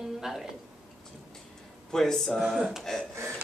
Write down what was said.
Madrid. Pues.